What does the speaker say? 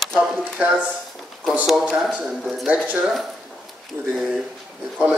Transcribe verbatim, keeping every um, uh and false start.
Public health consultant and lecturer with the, the College.